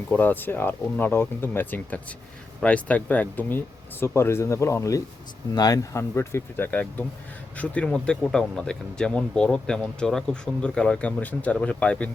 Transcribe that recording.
করা আছে, আর ওড়নাটাও কিন্তু ম্যাচিং থাকছে। প্রাইস থাকবে একদমই super reasonable, only 950 টাকা। একদম সুতির মধ্যে কোটা ওড়না দেখেন, যেমন বড় তেমন চড়া, খুব সুন্দর কালার কম্বিনেশন, চারপাশে পাইপিং।